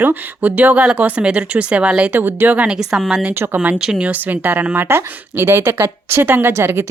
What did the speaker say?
ఉద్యోగాల కోసం ఎదురు చూసే వాళ్ళైతే ఉద్యోగానికి సంబంధించి ఒక మంచి న్యూస్ వింటారనమాట. ఇదైతే ఖచ్చితంగా జరిగి.